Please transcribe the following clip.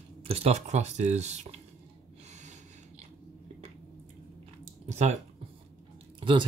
The stuffed crust is, it's like, it doesn't